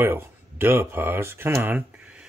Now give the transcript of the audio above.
Oil. Duh, pause. Come on.